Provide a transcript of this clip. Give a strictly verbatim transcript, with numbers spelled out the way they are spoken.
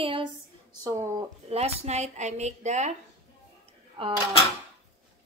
So last night I make the uh,